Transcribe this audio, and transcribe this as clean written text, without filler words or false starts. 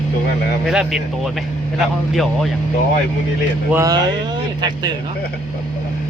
ตรงนั้นแหละครับ เวลาติดโตไหมเวลาเขาเลี้ยวเขาอย่าง ดอยมูนิเลศ เว้ยแท็กเตอร์เนาะ